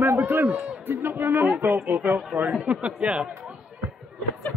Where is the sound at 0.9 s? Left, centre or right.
Right; by 3.3 s centre.